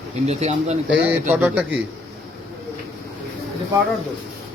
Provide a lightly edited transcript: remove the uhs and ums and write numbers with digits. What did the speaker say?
India থেকে আমদানি করা। এটা এই পাউডারটা কি? এটা পাউডার দুধ।